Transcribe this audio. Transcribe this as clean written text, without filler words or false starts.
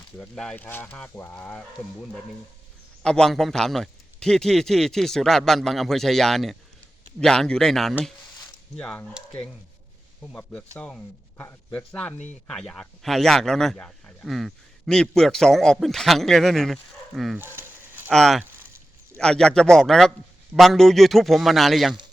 เปลือกได้ถ้าหากว่าสมบูรณ์แบบนี้ เอาวังผมถามหน่อย ที่สุราษฎร์บ้านบางอำเภอไชยาเนี่ย ยางอยู่ได้นานไหม อย่างเก่งผมว่าเปลือกซ่องพระเปลือกซ่านนี่หายาก หายากแล้วนะ หายากหายาก นี่เปลือกสองออกเป็นถังเลยนะนี่นะอยากจะบอกนะครับ บังดู YouTube ผมมานานหรือยัง